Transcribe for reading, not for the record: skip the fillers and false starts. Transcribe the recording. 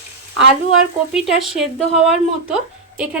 আলু আর কপিটা সেদ্ধ হওয়ার মতো এখানে।